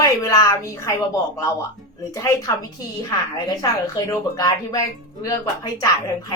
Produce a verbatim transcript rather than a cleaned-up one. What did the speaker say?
เวลามีใครมาบอกเราอะหรือจะให้ทำวิธีหาอะไรก็ช่างเคยโดนเหมือนกันที่แม่งเรื่องแบบให้จ่ายแพ